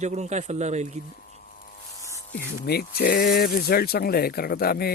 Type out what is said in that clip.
तुमच्याकडून काय सल्ला राहील की? ह्युमिकचे रिझल्ट चांगले आहे, कारण आता आम्ही.